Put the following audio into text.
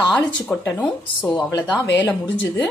தாளிச்சு கொட்டணும். ஸோ அவ்வளோதான், வேலை முடிஞ்சுது.